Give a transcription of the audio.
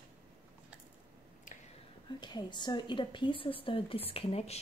Okay, so it appears as though this connection